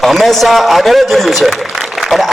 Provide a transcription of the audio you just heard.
હંમેશા આગળ જ રહ્યું છે અને.